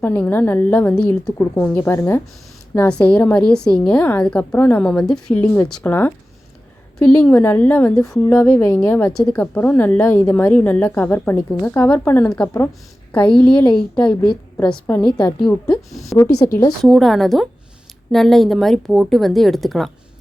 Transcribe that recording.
பண்ணிங்கன்னா நல்லா வந்து இழுத்து கொடுக்கும். இங்கே பாருங்கள், நான் செய்கிற மாதிரியே செய்யுங்க. அதுக்கப்புறம் நம்ம வந்து ஃபில்லிங் வச்சுக்கலாம். ஃபில்லிங் நல்லா வந்து ஃபுல்லாகவே வைங்க. வச்சதுக்கப்புறம் நல்லா இதை மாதிரி நல்லா கவர் பண்ணிக்கோங்க. கவர் பண்ணினதுக்கப்புறம் கையிலேயே லைட்டாக இப்படியே ப்ரெஸ் பண்ணி தட்டி விட்டு ரொட்டி சட்டியில் சூடானதும் நல்லா இந்த மாதிரி போட்டு வந்து எடுத்துக்கலாம்.